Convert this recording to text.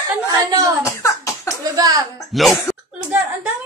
Ano? Lugar. Nope. Lugar. Ang dami.